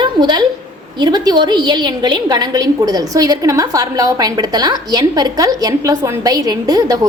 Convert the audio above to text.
முதல் 21 இயல் எண்களின் கணங்களின் கூடுதல். ஸோ இதற்கு நம்ம ஃபார்முலாவை பயன்படுத்தலாம். n பெருக்கல் n plus 1 by 2 the whole.